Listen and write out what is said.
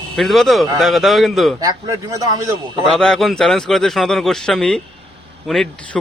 ফিরে দেবো তো? দেখো দেখো কিন্তু। এক প্লেট ডিমের দাম আমি দেবো। দাদা এখন চ্যালেঞ্জ করেছে সনাতন গোস্বামী, উনি।